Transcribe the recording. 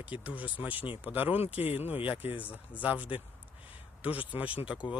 Такі дуже смачні подарунки, ну, як і завжди. Дуже смачну таку.